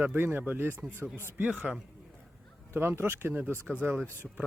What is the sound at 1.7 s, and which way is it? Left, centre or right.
Speech, centre.